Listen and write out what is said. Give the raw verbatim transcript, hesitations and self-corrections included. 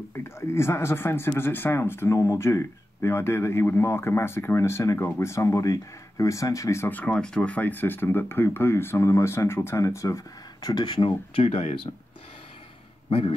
Is that as offensive as it sounds to normal Jews? The idea that he would mark a massacre in a synagogue with somebody who essentially subscribes to a faith system that poo-poos some of the most central tenets of traditional Judaism. Maybe we